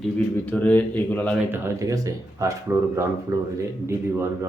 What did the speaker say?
ডিবির ভিতরে এগুলো লাগাইতে হয়, ঠিক আছে? First floor, ground floor, DB 1, ground.